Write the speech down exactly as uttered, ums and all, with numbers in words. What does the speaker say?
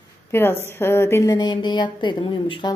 Biraz e, dinleneyim diye yattıydım, uyumuş kaldım.